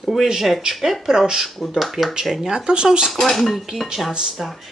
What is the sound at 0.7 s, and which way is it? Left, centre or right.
Cutlery, centre.